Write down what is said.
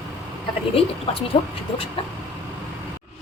ঢাকা দিয়ে দিই, একটু 5 মিনিট হোক, সিদ্ধ হোক শাকটা।